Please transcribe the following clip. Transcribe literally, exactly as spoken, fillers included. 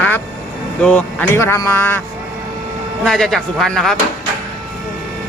ครับ ดูอันนี้ก็ทำมา น่าจะจากสุพรรณนะครับ